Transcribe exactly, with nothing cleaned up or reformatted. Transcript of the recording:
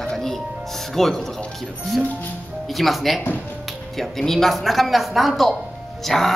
中にすごいことが起きるんですよ。いきますね。ってやってみます。中見ます。なんとじゃーん。